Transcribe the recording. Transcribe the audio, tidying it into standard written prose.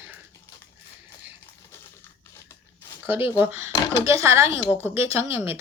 그리고 그게 사랑이고 그게 정입니다.